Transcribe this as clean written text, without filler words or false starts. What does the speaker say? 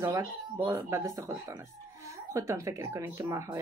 قضاوت به دست خودتان است. خودتان فکر کنین که ما.